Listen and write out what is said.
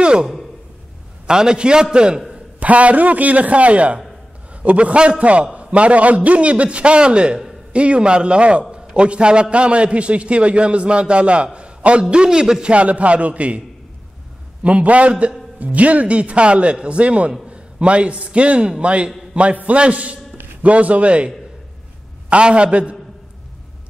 ܐܝܘ، ܐܢܐ ܟܐ ܝܕܥܢ ܦܪܘܩܝ ܝܠܗ ܚܝܐ. ܘܒܚܪܬܐ ܒܐܡܪܐ ܥܠ ܕܘܢܝܐ ܒܬ ܟܠܐ. ܐܝܘܒ ܐܡܪ ܠܗ ܗܐ، ܗܘ ܟܬܒܐ ܩܕܡܝܐ ܦܝܫܐ ܟܬܝܒܐ ܓܘ ܗܡܙܡܢ ܕܐܠܗܐ، ܥܠ ܕܘܢܝܐ ܒܬ ܟܠܐ ܦܪܘܩܝ. ܡܢ ܒܬܪ ܕܓܠܕܝ ܬܠܩ، ܚܙܝܡܘܢ، my skin, my flesh goes away. ܐܗܐ ܒܬ